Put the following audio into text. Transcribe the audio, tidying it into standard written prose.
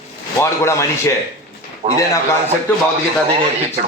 వాడు కూడా మనిషే. ఇదే నా కాన్సెప్ట్. భగవద్గీత అదే నేర్పించింది.